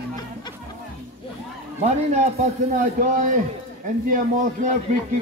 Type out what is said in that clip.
Manina pasena joy, NG Amos ne free kick.